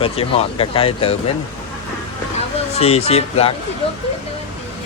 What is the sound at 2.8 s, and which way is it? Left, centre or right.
Speech, centre.